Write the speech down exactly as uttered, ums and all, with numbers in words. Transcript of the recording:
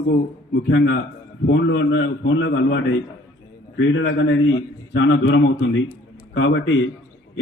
ముఖ్యంగా ఫోన్లో ఉన్న ఫోన్లకు అలవాటై క్రీడలకు అనేది చాలా దూరం అవుతుంది కాబట్టి.